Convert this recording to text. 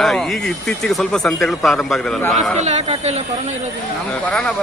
ಈಗ ಇತ್ತೀಚೆಗೆ ಸ್ವಲ್ಪ ಸಂತೆಗಳು ಪ್ರಾರಂಭ ಆಗಿರೋದಲ್ವಾ? ಯಾಕೆ ಹಾಕಿಲ್ಲ? ಕೊರೋನಾ ಇರೋದಿಲ್ಲ. ಕೊರೋನಾ.